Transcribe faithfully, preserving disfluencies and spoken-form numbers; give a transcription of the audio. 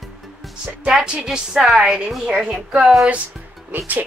Set that to the side, and here him goes. Let me take